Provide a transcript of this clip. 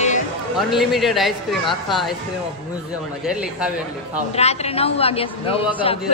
Unlimited ice cream આખા ice cream of મ્યુઝિયમમાં, જેટલી ખાવી એટલી ખાઓ. રાત્રે 9 વાગ્યા સુધી. 9 વાગ્યા સુધી.